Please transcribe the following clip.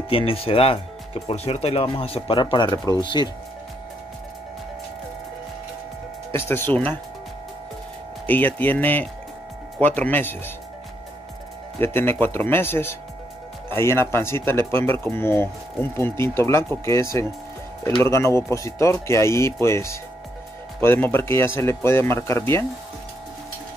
Tiene esa edad, que por cierto ahí la vamos a separar para reproducir. Esta es una. Ella tiene 4 meses. Ya tiene 4 meses. Ahí en la pancita le pueden ver como un puntito blanco que es el órgano ovopositor, que ahí pues podemos ver que ya se le puede marcar bien.